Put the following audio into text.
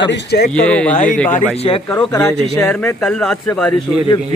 बारिश चेक करो भाई, बारिश चेक करो, कराची शहर में कल रात से बारिश हो रही है।